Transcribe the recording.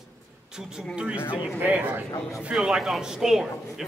2 2 3s to your basket. Feel like I'm scoring.